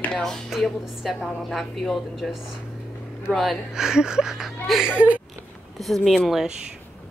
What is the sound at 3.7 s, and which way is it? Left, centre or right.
A woman's voice, centre.